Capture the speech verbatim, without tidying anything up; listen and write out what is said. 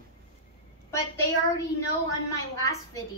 But they already know on my last video.